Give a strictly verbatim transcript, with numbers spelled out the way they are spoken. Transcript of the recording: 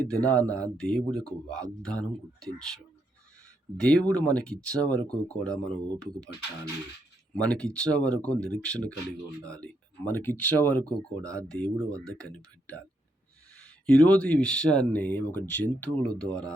దినాన దేవుడి యొక్క వాగ్దానం గుర్తించు. దేవుడు మనకిచ్చే వరకు కూడా మనం ఓపిక పట్టాలి. మనకిచ్చే వరకు నిరీక్షణ కలిగి ఉండాలి. మనకిచ్చే వరకు కూడా దేవుడి వద్ద కనిపెట్టాలి. ఈరోజు ఈ విషయాన్ని ఒక జంతువుల ద్వారా.